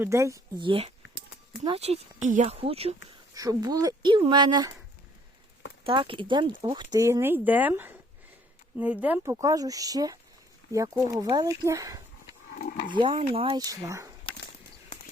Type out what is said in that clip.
Людей є. Значить, і я хочу, щоб були і в мене. Так, ідемо. Ух ти, не йдемо. Не йдемо, покажу ще, якого велетня я знайшла.